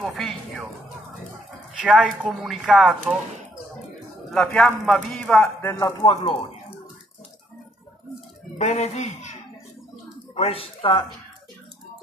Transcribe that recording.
Tuo Figlio ci hai comunicato la fiamma viva della tua gloria. Benedici questa.